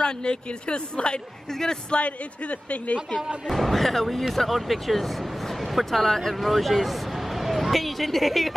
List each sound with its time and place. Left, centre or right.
0.0 s a woman's voice: left
1.5 s a man's voice: centre
1.9 s a woman's voice: left
3.4 s speech: centre